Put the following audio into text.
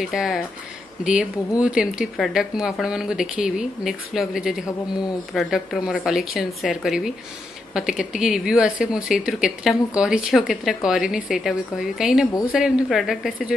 ସେଇଟା ଦିଏ। ବହୁତ ଏମିତି ପ୍ରଡ଼କ୍ଟ ମୁଁ ଆପଣମାନଙ୍କୁ ଦେଖେଇବି ନେକ୍ସଟ ବ୍ଲଗ୍ରେ। ଯଦି ହେବ ମୁଁ ପ୍ରଡ଼କ୍ଟର ମୋର କଲେକ୍ସନ୍ ସେୟାର କରିବି। ମୋତେ କେତିକି ରିଭ୍ୟୁ ଆସେ, ମୁଁ ସେଇଥିରୁ କେତେଟା ମୁଁ କରିଛି ଆଉ କେତେଟା କରିନି ସେଇଟା ବି କହିବି, କାହିଁକିନା ବହୁତ ସାରା ଏମିତି ପ୍ରଡ଼କ୍ଟ ଆସେ।